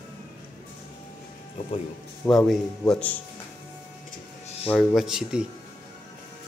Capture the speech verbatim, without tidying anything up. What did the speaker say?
Apa yo? Huawei Watch. Huawei Watch City.